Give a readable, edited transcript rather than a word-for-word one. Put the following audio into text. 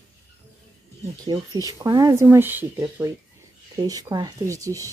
Aqui eu fiz quase uma xícara, foi 3/4 de